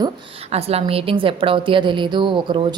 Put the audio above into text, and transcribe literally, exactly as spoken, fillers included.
అసలు ఆ మీటింగ్స్ ఎప్పుడవుతాయో తెలియదు. ఒక రోజు.